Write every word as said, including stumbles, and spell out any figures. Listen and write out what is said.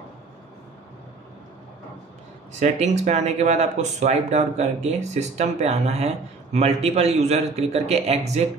Settings पे आने के बाद आपको स्वाइप डाउन करके सिस्टम पे आना है, multiple user click करके एग्जिट।